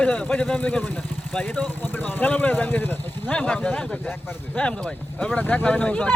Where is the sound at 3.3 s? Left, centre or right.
Left.